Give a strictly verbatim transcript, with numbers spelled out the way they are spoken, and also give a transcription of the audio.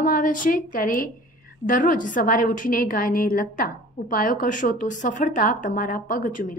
આવે છે, ત્યારે દરરોજ સવારે ઉઠીને ગાયને લગતા ઉપાયો કરશો તો સફળતા તમારા પગ ચૂમી.